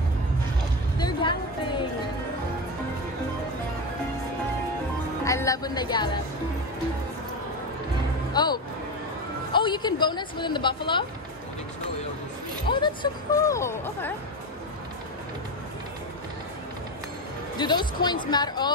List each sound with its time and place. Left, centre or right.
0.9 s music: centre
5.2 s music: centre
8.3 s music: centre
9.5 s speech: centre
12.6 s speech: centre
17.6 s a woman's voice: centre